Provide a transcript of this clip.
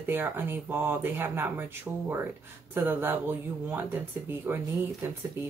They are unevolved. They have not matured to the level you want them to be or need them to be.